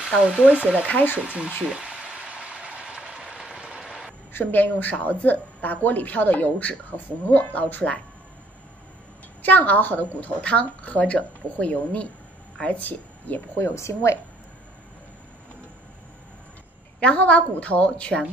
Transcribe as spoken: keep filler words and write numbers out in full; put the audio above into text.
倒多些的开水进去，顺便用勺子把锅里飘的油脂和浮沫捞出来。这样熬好的骨头汤喝着不会油腻，而且也不会有腥味。然后把骨头全。